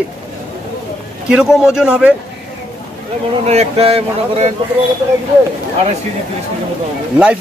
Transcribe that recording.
কিরকম ওজন হবে? মনে হয় একটাই মনে করেন 28 কেজি 30 কেজি মতো হবে। লাইফ।